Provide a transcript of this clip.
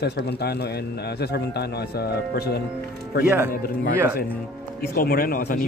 Cesar Montano and Cesar Montano as a president, Ferdinand Edralin Marcos and Isko Moreno as an